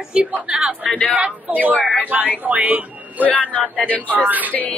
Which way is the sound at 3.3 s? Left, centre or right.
Left.